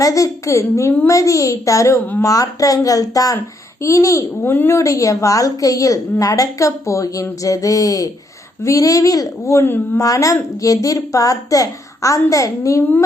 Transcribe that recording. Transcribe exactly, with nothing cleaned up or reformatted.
மனதுக்கு நிம்மதியை தரும் மாற்றங்கள் தான் இனி உன்னுடைய வாழ்க்கையில் நடக்கப் போகின்றது. விரைவில் உன் மனம் எதிர்பார்த்த அந்த நிம்ம.